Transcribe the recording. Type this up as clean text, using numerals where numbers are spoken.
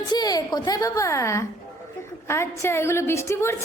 কোথায় বাবা? আচ্ছা, এগুলো বৃষ্টি পড়ছে।